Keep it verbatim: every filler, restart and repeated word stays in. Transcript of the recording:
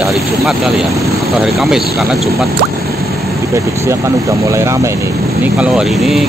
Hari Jumat kali ya, atau hari Kamis, karena Jumat diprediksi akan udah mulai ramai ini. Ini kalau hari ini.